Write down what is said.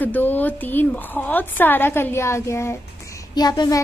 2, 3, बहुत सारा कलियां आ गया है। यहाँ पे।